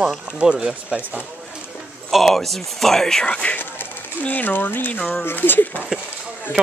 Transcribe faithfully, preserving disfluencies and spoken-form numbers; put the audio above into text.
Come on, I'm bored of this place now. Oh, it's a fire truck. Neener, neener.